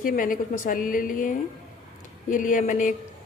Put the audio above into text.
देखिए मैंने कुछ मसाले ले लिए हैं। ये लिया मैंने एक।